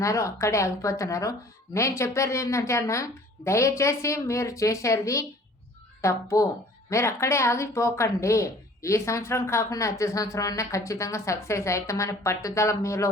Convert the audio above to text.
అక్కడే ఆగిపోతున్నారు. నేను చెప్పేది ఏంటంటే అన్న, దయచేసి మీరు చేసేది తప్పు. మీరు అక్కడే ఆగిపోకండి. ఈ సంవత్సరం కాకుండా వచ్చే సంవత్సరం అయినా ఖచ్చితంగా సక్సెస్ అవుతామని పట్టుదల మీలో.